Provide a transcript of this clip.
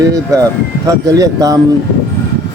แบบถ้าจะเรียกตาม